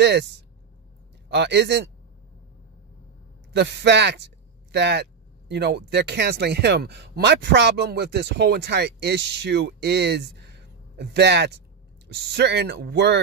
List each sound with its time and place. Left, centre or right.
0.0 s speech: right
3.5 s speech: right